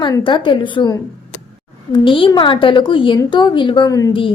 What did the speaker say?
అంతా తెలుసు. నీ మాటలకు ఎంతో విలువ ఉంది.